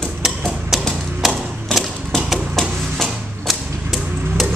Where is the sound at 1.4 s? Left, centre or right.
Centre.